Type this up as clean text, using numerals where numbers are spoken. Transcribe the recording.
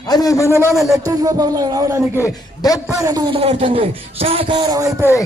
అది మనలోని లెట్రిన్ రూపంలో రావడానికి 72 గంటలు పడుతుంది. శాకాహారం అయితే.